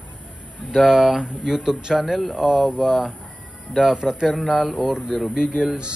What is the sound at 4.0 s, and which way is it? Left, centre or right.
Speech, right.